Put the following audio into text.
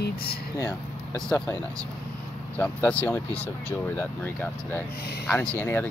Yeah, that's definitely a nice one. So that's the only piece of jewelry that Marie got today. I didn't see any other.